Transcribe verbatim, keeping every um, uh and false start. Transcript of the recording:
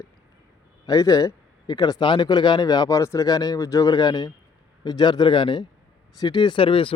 అయితే ఇక్కడ స్థానికులు కానీ, వ్యాపారస్తులు కానీ, ఉద్యోగులు కానీ, విద్యార్థులు కానీ సిటీ సర్వీసు.